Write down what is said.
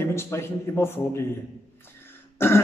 Dementsprechend immer vorgehe.